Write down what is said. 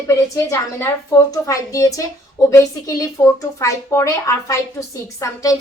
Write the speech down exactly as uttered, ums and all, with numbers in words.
পেরেছে যে আমেনার four two five দিয়েছে। ও basically four two five পড়ে আর five two six sometimes.